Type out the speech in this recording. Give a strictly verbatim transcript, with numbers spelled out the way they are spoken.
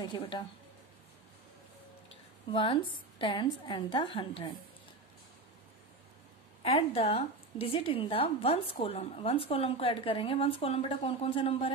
देखिए बेटा, ones, tens and the hundred. Add the digit in the ones column. Ones column को add करेंगे। Ones column बेटा कौन कौन से नंबर है?